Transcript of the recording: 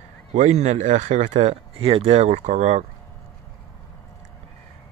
وإن الآخرة هي دار القرار.